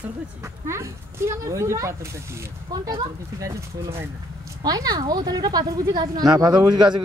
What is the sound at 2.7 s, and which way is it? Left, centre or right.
Speech, right.